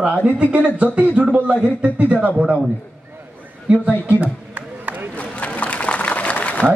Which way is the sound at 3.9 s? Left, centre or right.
Left.